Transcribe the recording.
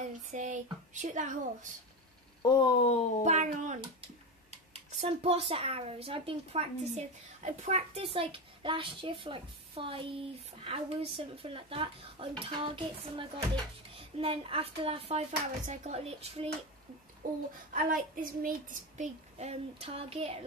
And say, shoot that horse. Oh. Bang on. Some boss at arrows. I've been practicing. I practiced like last year for like 5 hours, something like that, on targets, and I got it. And then after that 5 hours, I got literally all. I like this made this big target.